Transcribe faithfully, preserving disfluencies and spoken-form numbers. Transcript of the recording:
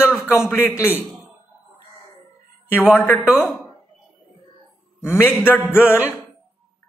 Completely. He wanted to make that girl.